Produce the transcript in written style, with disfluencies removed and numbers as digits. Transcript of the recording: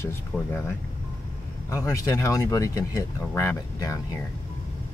Poor guy. I don't understand how anybody can hit a rabbit down here.